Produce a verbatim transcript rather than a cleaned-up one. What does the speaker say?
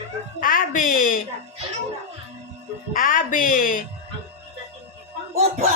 Abi. Abi. Upa!